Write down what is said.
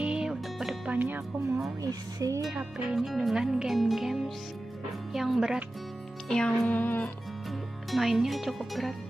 Untuk kedepannya aku mau isi HP ini dengan game-games yang berat, yang mainnya cukup berat.